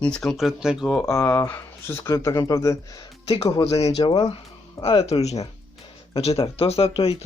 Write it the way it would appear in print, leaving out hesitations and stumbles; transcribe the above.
Nic konkretnego, a wszystko tak naprawdę tylko chłodzenie działa, ale to już nie. Znaczy tak, to statua i to.